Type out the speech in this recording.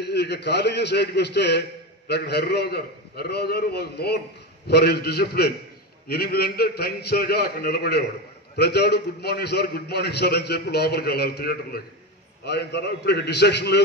ఇక కాలేజీ సైడ్కి వస్తే డాక్టర్ హరిరావు గారు was known for his discipline. 8 అంటే టెన్షన్గా అక్కడ నిలబడేవాడు. ప్రతివాడు "Good morning sir, good morning sir" అని చెప్పి లోపలికి వెళ్ళాలి థియేటర్లోకి. ఆయన తర్వాత ఇప్పుడు ఇక డిసెక్షన్ లేదు.